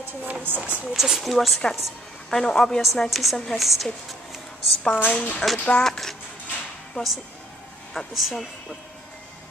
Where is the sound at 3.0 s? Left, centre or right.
Centre.